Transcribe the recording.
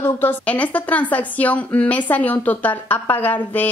Productos. En esta transacción me salió un total a pagar de